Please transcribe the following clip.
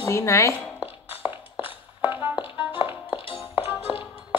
สีไหน